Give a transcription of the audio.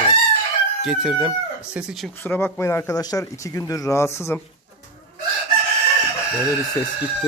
Getirdim. Ses için kusura bakmayın arkadaşlar. 2 gündür rahatsızım. Böyle bir ses gitti.